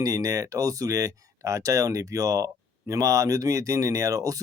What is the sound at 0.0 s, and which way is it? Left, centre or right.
Speech, right.